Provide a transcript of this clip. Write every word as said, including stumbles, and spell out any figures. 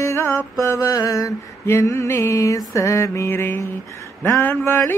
பாதுகாப்பவர் என் நேசர் நீரே. நான் வழி.